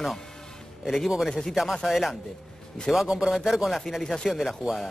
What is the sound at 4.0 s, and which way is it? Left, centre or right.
Speech, left.